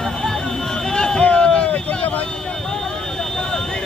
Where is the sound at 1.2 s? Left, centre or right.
Left.